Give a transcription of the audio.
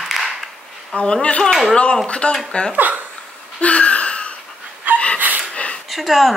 아, 언니 손에 올라가면 크다니까요? 최대한.